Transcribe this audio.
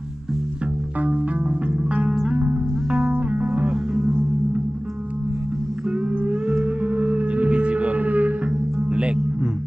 Invisible lake.